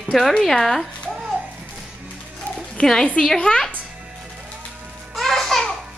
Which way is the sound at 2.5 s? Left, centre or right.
Centre.